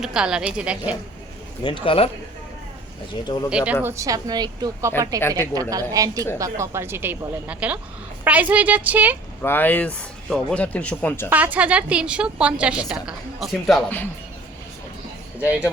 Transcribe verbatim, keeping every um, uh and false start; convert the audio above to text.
Colour, এই যে দেখেন। Mint colour. আচ্ছা, এটা হলো কি আপনার এটা হচ্ছে আপনার একটু কপার টাইপের একটা antique golden, হ্যাঁ। colour, antique বা কপার যেটাই বলেন না কেন। প্রাইস হয়ে যাচ্ছে প্রাইস তো অবশ্যই তিনশো পঞ্চাশ। পাঁচ হাজার তিনশো পঞ্চাশ টাকা। থিমটা আলাদা। এটা এটা।